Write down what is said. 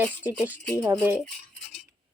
Tasty tasty হবে।